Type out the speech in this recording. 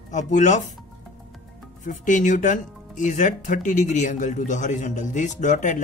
A pull of 50 Newton is at 30-degree angle to the horizontal. This dotted